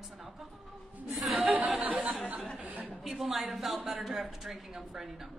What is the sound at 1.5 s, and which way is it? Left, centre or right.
Chatter, right.